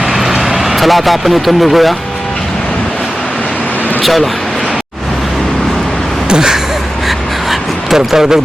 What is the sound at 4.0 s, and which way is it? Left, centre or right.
Speech, centre.